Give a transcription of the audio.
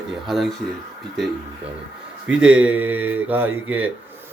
예, 화장실 비데입니다. 비데가 이게.